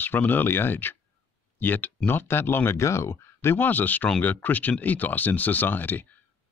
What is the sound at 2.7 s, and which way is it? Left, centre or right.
Speech, left.